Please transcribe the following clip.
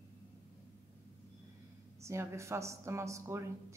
Sen gör vi fasta maskor.